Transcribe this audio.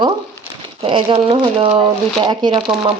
তো এই জন্য হলো দুইটা একই রকম।